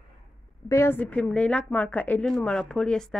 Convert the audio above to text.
Beyaz ipim Leylak marka 50 numara polyester.